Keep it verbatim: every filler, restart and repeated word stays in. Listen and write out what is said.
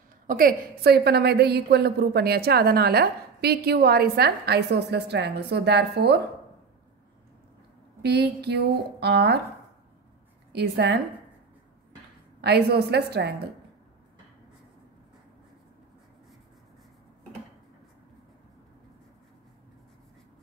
Okay, so இப்போ நம்ம இதை ஈக்குவல்னு prove பண்ணியாச்சு. அதனால் P Q R is an isosceles triangle. So therefore P Q R is an isosceles triangle.